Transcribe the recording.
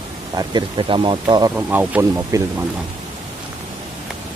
Parkir sepeda motor maupun mobil teman-teman.